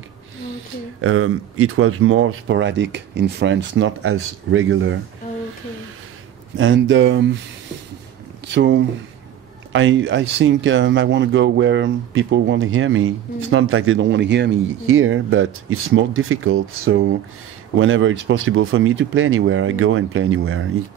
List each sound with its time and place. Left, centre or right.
1.0 s speech: right
6.5 s speech: right
8.5 s speech: right